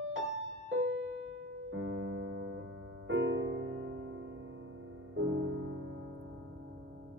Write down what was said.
(no speech)